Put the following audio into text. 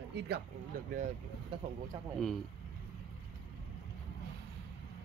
Ít gặp được tác phẩm gỗ trắc này. Ừ.